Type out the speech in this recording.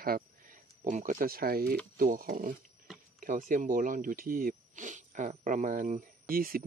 ครับ ผมก็จะใช้ตัวของ แคลเซียมโบรอนอยู่ที่ ประมาณ 20